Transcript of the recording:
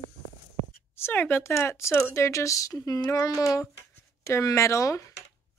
Sorry about that. So they're just normal, they're metal.